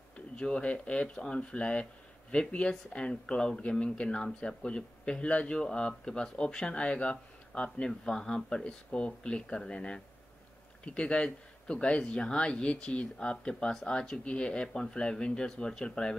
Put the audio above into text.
जो है apps on fly VPS and cloud gaming के नाम से आपको जो पहला जो आपके पास ऑप्शन आएगा आपने वहाँ पर इसको क्लिक कर देना है। ठीक है गाइज, तो गाइज यहाँ ये चीज़ आपके पास आ चुकी है, app on fly Windows virtual private।